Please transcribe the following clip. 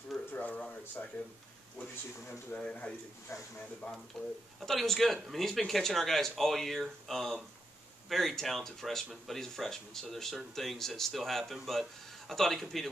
Threw out a runner at second. What did you see from him today, and how do you think he kind of commanded behind the plate? I thought he was good. I mean, he's been catching our guys all year. Very talented freshman, but he's a freshman, so there's certain things that still happen. But I thought he competed.